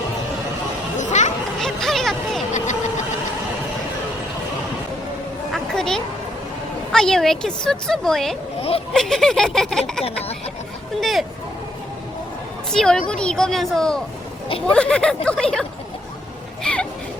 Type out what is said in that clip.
우산? 해파리 같아. 아크릴? 아, 얘 왜 이렇게 수줍어해? 귀엽잖아. 근데 지 얼굴이 이거면서 뭐 또 이러.